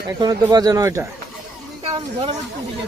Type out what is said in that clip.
এখনো তো বাজে 9টা।